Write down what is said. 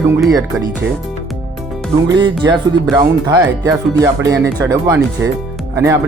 ડુંગળી એડ કરી છે. ડુંગળી જ્યાં સુધી બ્રાઉન થાય ત્યાં સુધી આપણે એને ચડવવાની છે અને આપણે.